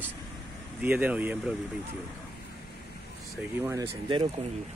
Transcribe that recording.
10 de noviembre de 2021. Seguimos en el sendero con el